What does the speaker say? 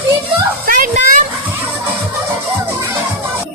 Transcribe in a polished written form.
Side.